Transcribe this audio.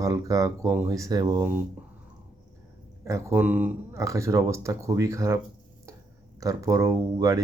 হালকা কম হয়েছে এবং এখন আকাশের অবস্থা খুবই খারাপ। তারপরেও গাড়ি।